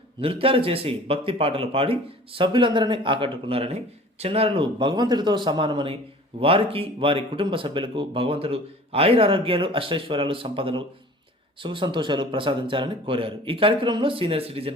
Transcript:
నృత్యాలు చేసి భక్తి పాటలు పాడి సభ్యులందరినీ ఆకట్టుకున్నారని, చిన్నారులు భగవంతుడితో సమానమని, వారికి వారి కుటుంబ సభ్యులకు భగవంతుడు ఆయురారోగ్యాలు, అష్టైశ్వర్యాలు, సంపదలు, సుఖ సంతోషాలు ప్రసాదించాలని కోరారు. ఈ కార్యక్రమంలో సీనియర్ సిటిజన్.